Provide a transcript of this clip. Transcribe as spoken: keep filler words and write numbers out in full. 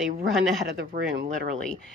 They run out of the room, literally.